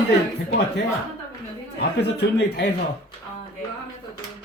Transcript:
될 것 같아. 하다 보면 앞에서 좋은 얘기 다 해서. 아, 네. 이거 하면서 좀.